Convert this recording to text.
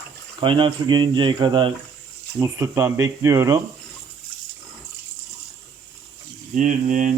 Kaynar su gelinceye kadar musluktan bekliyorum. Bir leğen.